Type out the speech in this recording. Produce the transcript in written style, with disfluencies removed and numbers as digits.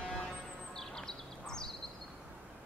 (no speech)